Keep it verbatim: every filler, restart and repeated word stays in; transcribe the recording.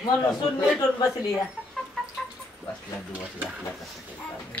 म्हणून सून नीटून बसली या. बसला दिवस घातला कसं तरी चालू.